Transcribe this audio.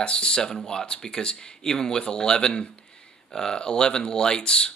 7 watts, because even with 11 lights